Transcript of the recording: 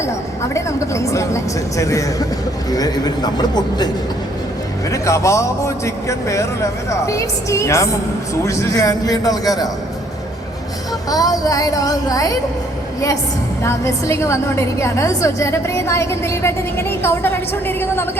അവിടെ നമുക്ക് പ്ലേസ് ചെയ്യാം, അല്ലേ? ചെറിയ ഇവർ നമ്മൾ പൊട്ട്, ഇവര് കബാബ് ചിക്കൻ വേറെ ലെവലാ. Beef steaks. ഞാൻ സൂക്ഷിച്ച് ഹാൻഡിൽ ചെയ്യേണ്ട ആൾക്കാരാ. All right, yes, whistling വന്നുകൊണ്ടിരിക്കുകയാണ്. സോ ജനപ്രിയ നായകൻ ദിലീപേട്ടൻ ഇങ്ങനെ ഈ കൗണ്ടർ അടിച്ചുകൊണ്ടിരിക്കുന്നത് നമുക്ക്.